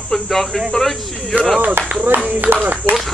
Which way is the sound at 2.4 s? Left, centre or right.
Right.